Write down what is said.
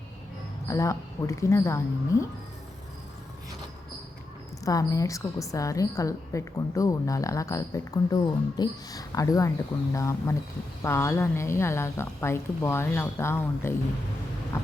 అలా ఉడికిన దానిని 5 మినిట్స్కి ఒకసారి కలిపెట్టుకుంటూ ఉండాలి. అలా కలిపెట్టుకుంటూ ఉంటే అడుగు అంటకుండా మనకి పాలు అనేవి అలాగా పైకి బాయిల్ అవుతూ ఉంటాయి.